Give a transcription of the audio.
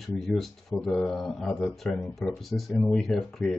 We used for the other training purposes, and we have created.